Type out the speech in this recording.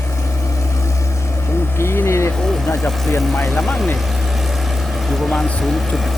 บุ้งกี๋นี่โอ้น่าจะเปลี่ยนใหม่ละมั้งนี่ อยู่ประมาณ